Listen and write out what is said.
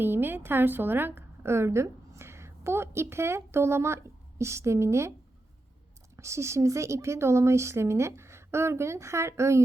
İlmeğimi ters olarak ördüm. Bu ipe dolama işlemini, şişimize ipi dolama işlemini örgünün her ön